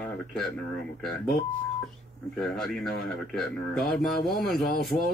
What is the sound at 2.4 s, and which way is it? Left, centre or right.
Speech, centre.